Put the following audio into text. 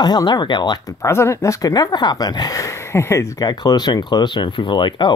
Oh, he'll never get elected president. This could never happen. He's got closer and closer, and people are like, oh,